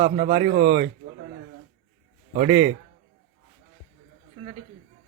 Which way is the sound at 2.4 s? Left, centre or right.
Centre.